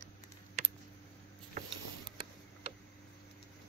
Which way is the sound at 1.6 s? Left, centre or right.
Right.